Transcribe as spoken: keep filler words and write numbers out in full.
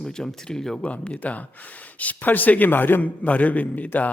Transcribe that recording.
좀 드리려고 합니다. 십팔 세기 말엽, 말엽입니다.